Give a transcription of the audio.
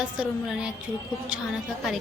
सर्व मुलांनी ॲक्च्युली खूप छान असा कार्यक्रम.